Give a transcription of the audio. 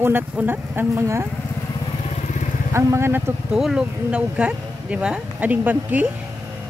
Unat-unat ang mga natutulog na ugat, di ba? Ading bangki.